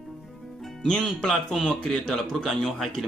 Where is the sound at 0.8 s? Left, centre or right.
Left.